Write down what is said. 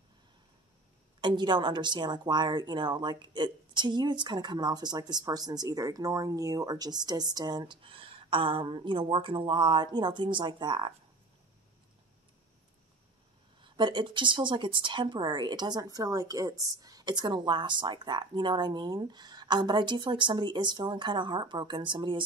And you don't understand, like, why are, you know, like, it to you, it's kind of coming off as like this person's either ignoring you or just distant, working a lot, things like that. But it just feels like it's temporary. It doesn't feel like it's going to last like that. You know what I mean? But I do feel like somebody is feeling kind of heartbroken. Somebody is